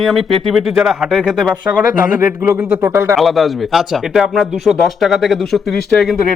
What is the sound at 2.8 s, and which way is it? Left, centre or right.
Speech, right.